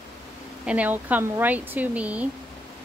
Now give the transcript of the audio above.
And it will come right to me.